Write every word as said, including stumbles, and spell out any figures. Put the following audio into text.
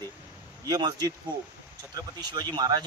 ये मस्जिद को छत्रपति शिवाजी महाराज।